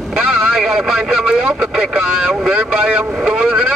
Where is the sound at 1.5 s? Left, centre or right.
Centre.